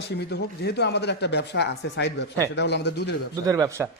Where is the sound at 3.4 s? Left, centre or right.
Centre.